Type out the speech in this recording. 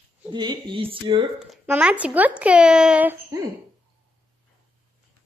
Délicieux. Maman, tu goûtes que...